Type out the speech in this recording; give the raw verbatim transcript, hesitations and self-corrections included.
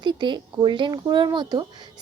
Golden গুঁড়োর মতো।